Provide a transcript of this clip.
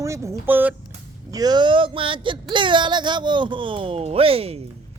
นี้โอ้โหเปิด เยอะมาจะเหลือแล้วครับ โอ้โหเว้ย